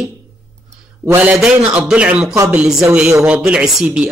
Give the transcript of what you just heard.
ولدينا الضلع المقابل للزاوية A وهو الضلع CB.